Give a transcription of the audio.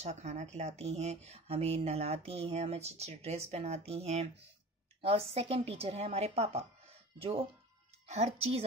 अच्छा खाना खिलाती हैं, हमें नहलाती हैं, हमें अच्छे अच्छे ड्रेस पहनाती हैं। और सेकंड टीचर हैं हमारे पापा, जो हर चीज़।